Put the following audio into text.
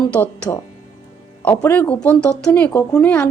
তথ্য। অপরের গোপন তথ্য নিয়ে কখনোই।